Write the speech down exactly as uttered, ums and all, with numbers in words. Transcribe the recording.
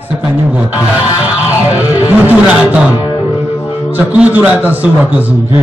Szépen nyugodtan. Kulturáltan. Csak kulturáltan szórakozunk.